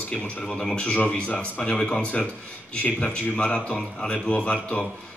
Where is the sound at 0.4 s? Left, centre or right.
Centre.